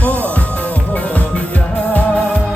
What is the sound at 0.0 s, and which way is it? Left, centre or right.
Music, left.